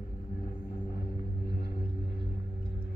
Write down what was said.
(no speech)